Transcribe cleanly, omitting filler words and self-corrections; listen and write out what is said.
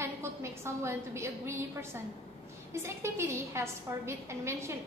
And could make someone to be a greedy person. This activity has forbid and mentioned.